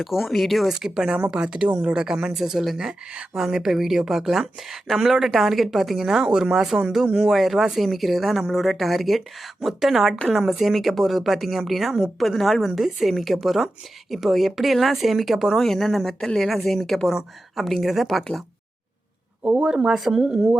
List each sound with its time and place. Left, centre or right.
0.0 s speech: centre
0.7 s speech: centre
19.6 s speech: centre